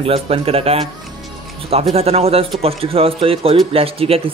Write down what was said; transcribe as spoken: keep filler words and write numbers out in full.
Gloves पहन के रखा है। तो काफ़ी खतरनाक होता है दोस्तों कॉस्टिक सोडा। दोस्तों ये कोई भी प्लास्टिक या किसी।